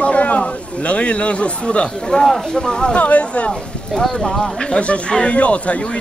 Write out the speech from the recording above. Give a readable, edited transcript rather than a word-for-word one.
冷一冷是熟的。 How is it? 它是属于药材，有一。